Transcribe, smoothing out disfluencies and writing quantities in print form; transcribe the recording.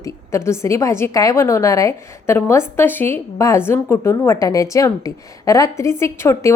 तर दुसरी भाजी काय बनवणार आहे, तर मस्त अशी भाजून कुटून वाटाण्याची आमटी. रात्रीच एक छोटी.